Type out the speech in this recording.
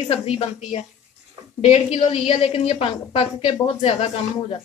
सब्जी बनती है। 1.5 किलो ली है, लेकिन ये पक के बहुत ज़्यादा कम हो जाती।